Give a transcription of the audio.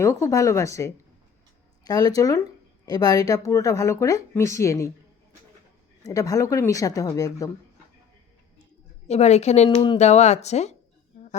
খুব ভালোবাসে। তাহলে চলুন এবার এটা পুরোটা ভালো করে মিশিয়ে নিই। এটা ভালো করে মিশাতে হবে একদম। এবার এখানে নুন দেওয়া আছে।